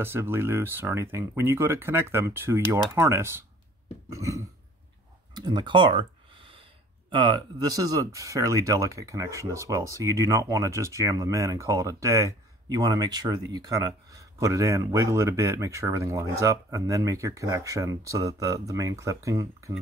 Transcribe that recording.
Excessively loose or anything. When you go to connect them to your harness in the car, this is a fairly delicate connection as well. So you do not want to just jam them in and call it a day. You want to make sure that you kind of put it in, wiggle it a bit, make sure everything lines up, and then make your connection so that the main clip can